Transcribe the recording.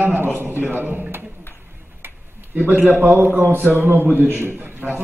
Ибо для паука он все равно будет жить.